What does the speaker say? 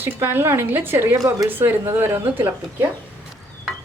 Stick പാനിലാണെങ്കിൽ ചെറിയ bubbles വരുന്നത് വരെ ഒന്ന് തിളപ്പിക്കുക.